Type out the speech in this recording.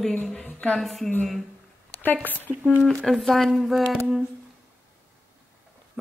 Den ganzen Texten sein werden.